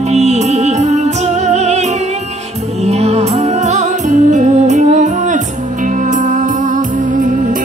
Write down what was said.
间两我在。